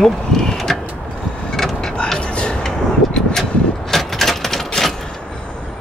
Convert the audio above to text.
Nope. Bastards.